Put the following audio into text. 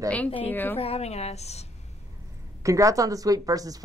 Thank you for having us. Congrats on the sweep versus